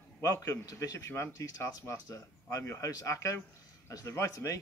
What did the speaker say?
Welcome to Bishop's Humanities Taskmaster. I'm your host, Acko, and to the right of me,